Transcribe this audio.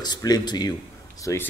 Explain to you. So yu si.